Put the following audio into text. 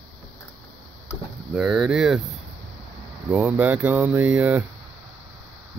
There it is. Going back on the